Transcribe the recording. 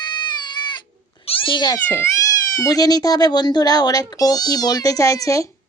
ঠিক আছে, বুঝে নিতে হবে বন্ধুরা ও কি বলতে চাইছে।